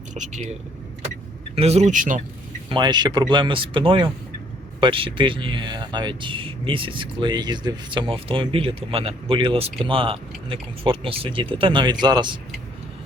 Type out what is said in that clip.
Трошки незручно. Маю ще проблеми з спиною. Перші тижні, навіть місяць, коли я їздив в цьому автомобілі, то в мене боліла спина, некомфортно сидіти. Та й навіть зараз.